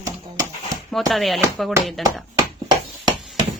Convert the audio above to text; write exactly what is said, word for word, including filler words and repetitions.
మోతాదు వేయాలి, ఎక్కువ కూడా వేయద్దంట.